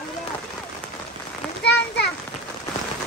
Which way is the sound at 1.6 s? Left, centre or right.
Left.